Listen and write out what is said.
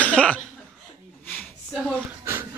So.